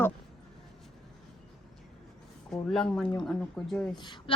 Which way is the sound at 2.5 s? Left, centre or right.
Centre.